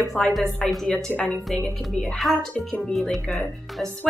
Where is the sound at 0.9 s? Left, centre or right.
Centre.